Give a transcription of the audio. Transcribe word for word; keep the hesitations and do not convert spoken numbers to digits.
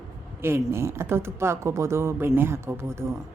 ಎಣ್ಣೆ ಅಥವಾ ತುಪ್ಪ ಹಾಕ್ಕೋಬೋದು, ಬೆಣ್ಣೆ ಹಾಕ್ಕೋಬೋದು.